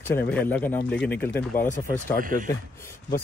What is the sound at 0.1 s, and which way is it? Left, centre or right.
Speech, centre.